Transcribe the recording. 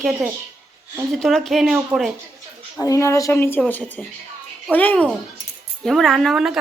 খেতে। বলছি তোরা খেয়ে নে ওপরে, আর এনারা সব নিচে বসেছে। ও যাইমু যেমন রান্না বান্না।